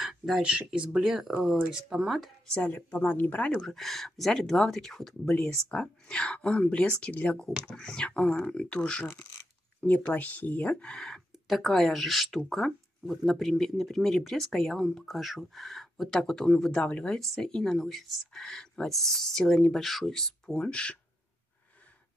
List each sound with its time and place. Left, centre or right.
0.0 s a sound: centre
0.4 s speech: centre
2.7 s speech: left
3.6 s speech: centre